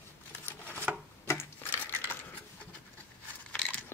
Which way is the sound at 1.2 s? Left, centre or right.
Left.